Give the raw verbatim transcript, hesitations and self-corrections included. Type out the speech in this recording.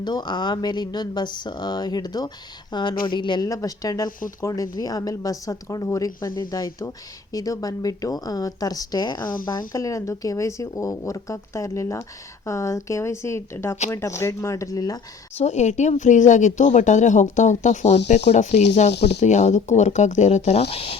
ಆಮೇಲೆ ಇನ್ನೊಂದು ಬಸ್ ಹಿಡಿದು ನೋಡಿ ಇಲ್ಲೆಲ್ಲ ಬಸ್ ಸ್ಟ್ಯಾಂಡಲ್ಲಿ ಕೂತ್ಕೊಂಡಿದ್ವಿ. ಆಮೇಲೆ ಬಸ್ ಹತ್ಕೊಂಡು ಊರಿಗೆ ಬಂದಿದ್ದಾಯಿತು. ಇದು ಬಂದುಬಿಟ್ಟು ತರ್ಸ್ಡೇ. ಬ್ಯಾಂಕಲ್ಲಿ ನಂದು K Y C work ಆಗ್ತಾ ಇರಲಿಲ್ಲ, K Y C document update ಮಾಡಿರಲಿಲ್ಲ. So A T M freeze ಆಗಿತ್ತು. ಬಟ್ ಆದರೆ ಹೋಗ್ತಾ ಹೋಗ್ತಾ ಫೋನ್ಪೇ ಕೂಡ ಫ್ರೀಸ್ ಆಗಿಬಿಡ್ತು, ಯಾವುದಕ್ಕೂ ವರ್ಕ್ ಆಗದೆ ಇರೋ ಥರ.